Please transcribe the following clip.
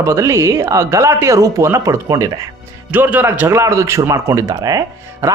ಸಂದರ್ಭದಲ್ಲಿ ಗಲಾಟೆಯ ರೂಪವನ್ನು ಪಡೆದುಕೊಂಡಿದೆ. ಜೋರ್ ಜೋರಾಗಿ ಜಗಳ ಆಡೋದಕ್ಕೆ ಶುರು ಮಾಡ್ಕೊಂಡಿದ್ದಾರೆ.